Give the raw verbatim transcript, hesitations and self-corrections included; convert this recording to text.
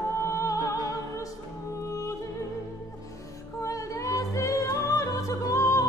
Quel.